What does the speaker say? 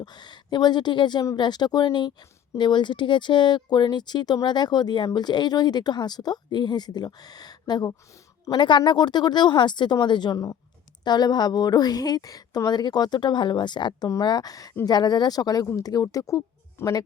দিয়ে বলছে ঠিক আছে আমি ব্রাশটা করে নিই। দিয়ে বলছে ঠিক আছে করে নিচ্ছি, তোমরা দেখো। দিয়ে আমি বলছি এই রোহিত একটু হাসো তো, দিয়ে হেসে দিল। দেখো মানে কান্না করতে করতেও হাসছে তোমাদের জন্য। তাহলে ভাবো রোহিত তোমাদেরকে কতটা ভালোবাসে। আর তোমরা যারা যারা সকালে ঘুম থেকে উঠতে খুব মানে।